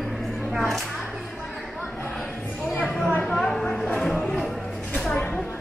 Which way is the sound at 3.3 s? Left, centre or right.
Centre.